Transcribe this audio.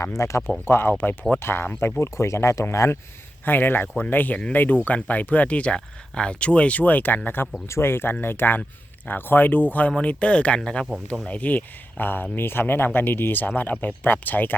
นะครับผมก็เอาไปโพสต์ถามไปพูดคุยกันได้ตรงนั้น ให้หลาย ๆ คนได้เห็นได้ดูกันไปเพื่อที่จะ ช่วยช่วยกันนะครับผมช่วยกันในการ คอยดูคอยมอนิเตอร์กันนะครับผมตรงไหนที่ มีคำแนะนำกันดีๆ สามารถเอาไปปรับใช้กัน